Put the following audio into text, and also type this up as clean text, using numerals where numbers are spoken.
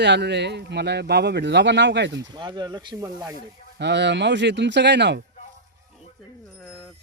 आलेलो आहे, मला बाबा भेटले. बाबा, नाव काय तुमचं? माझं लक्ष्मण लांडे. मावशी, तुमचं काय नाव?